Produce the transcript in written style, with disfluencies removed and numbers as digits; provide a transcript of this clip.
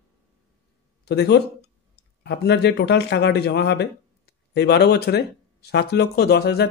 তো দেখুন, আপনার যে টোটাল টাকাটি জমা হবে এই 12 বছরে 7,10,000।